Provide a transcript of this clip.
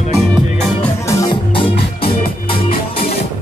Egészséges.